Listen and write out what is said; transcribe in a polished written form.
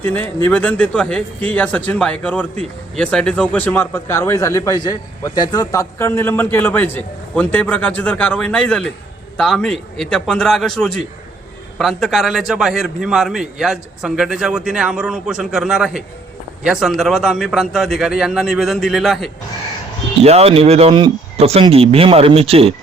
वतीने निवेदन देतो आहे की या सचिन भायेकरवरती SIT चौकशीमार्फत कारवाई झाली पाहिजे व त्याचं तात्काळ निलंबन केलं पाहिजे. कोणत्याही प्रकारची जर कारवाई नाही झाली तर आम्ही येत्या 15 ऑगस्ट रोजी प्रांत कार्यालयाच्या बाहेर भीम आर्मी या संघटनेच्या वतीने आमरण उपोषण करणार आहे. या संदर्भात आम्ही प्रांत अधिकारी यांना निवेदन दिलेलं आहे. या निवेदन प्रसंगी भीम आर्मीचे.